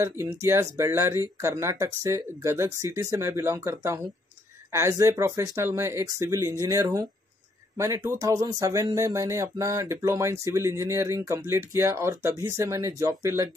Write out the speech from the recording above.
इम्तियाज़ बेल्लारी, कर्नाटक से, गदग सिटी से मैं बिलोंग करता हूँ। As a professional मैं एक सिविल इंजीनियर हूँ। मैंने 2007 में मैंने अपना diploma in civil engineering complete किया और तभी से मैंने जॉब पे लग।